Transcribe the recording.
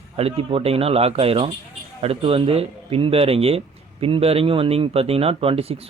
அழுத்தி போட்டிங்கன்னா லாக் ஆயிரும். அடுத்து வந்து பின் பேரிங்கும் வந்து பார்த்தீங்கன்னா 26.